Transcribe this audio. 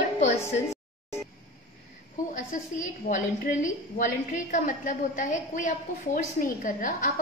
Persons who associate voluntarily. Voluntary का मतलब होता है कोई आपको फोर्स नहीं कर रहा, आप।